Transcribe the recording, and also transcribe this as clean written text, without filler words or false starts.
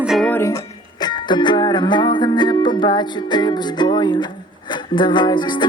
Волі, до перемоги не побачити без бою. Давай зустрінемося.